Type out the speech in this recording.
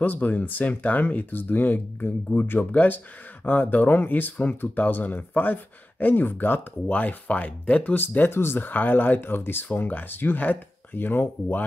But in the same time, it was doing a good job, guys. The ROM is from 2005, and you've got Wi-Fi. That was the highlight of this phone, guys. You had, you know,